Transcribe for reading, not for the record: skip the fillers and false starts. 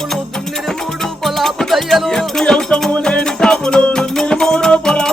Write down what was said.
దున్నిరి మూడు పొలాపు దయ్యలు. ఎద్దు యవసము లేని కాపులు దున్నిరి మూడు.